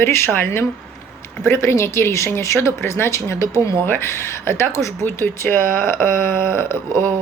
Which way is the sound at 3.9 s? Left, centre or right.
Left.